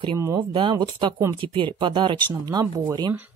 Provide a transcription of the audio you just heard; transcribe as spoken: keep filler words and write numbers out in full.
кремов, да, вот в таком теперь подарочном наборе.